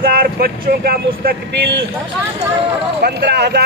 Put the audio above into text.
बच्चों का मुस्तकबिल, 15,000।